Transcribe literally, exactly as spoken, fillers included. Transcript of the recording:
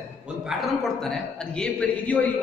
ಒಂದು ಪ್ಯಾಟರ್ನ್ ಕೊಡ್ತಾನೆ, ಅದು ಎ ಪೇರ್ ಇದೆಯೋ ಇಲ್ವೋ.